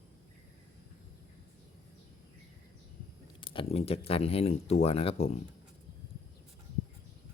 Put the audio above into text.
แอดมินจะกันให้1ตัวนะครับผม